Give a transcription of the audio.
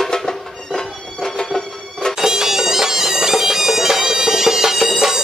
(no speech)